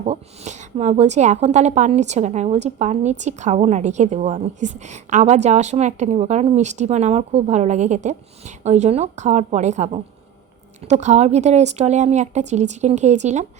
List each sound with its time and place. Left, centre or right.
0.0 s speech: right